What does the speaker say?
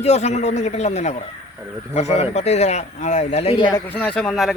5 വർഷം കൊണ്ടൊന്നും കിട്ടില്ലെന്ന് തന്നെ പറയാം. കർഷകന് 10 പൈസ ആദായമില്ല. അല്ലെങ്കിൽ അവിടെ കൃഷിനാശം വന്നാലൊക്കെ.